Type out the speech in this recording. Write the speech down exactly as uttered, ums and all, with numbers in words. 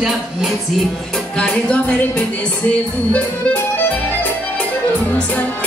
Vieții, care, Doamne, repede se duc.